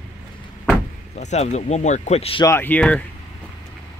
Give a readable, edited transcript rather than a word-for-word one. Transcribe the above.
So let's have one more quick shot here.